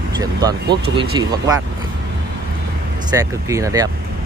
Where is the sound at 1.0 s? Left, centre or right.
Centre.